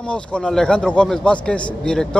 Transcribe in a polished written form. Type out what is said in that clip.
Estamos con Alejandro Gómez Vázquez, director.